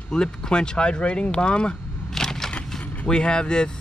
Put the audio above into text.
Lip Quench Hydrating Balm. We have this.